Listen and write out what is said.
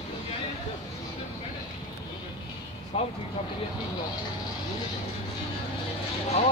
सब ठीक ठाक, बढ़िया, तुसीं सनाओ?